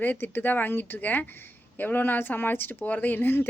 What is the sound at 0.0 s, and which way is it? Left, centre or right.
A woman's voice, left.